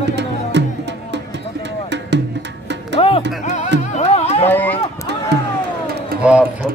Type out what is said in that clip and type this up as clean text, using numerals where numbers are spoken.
سائين. واهه.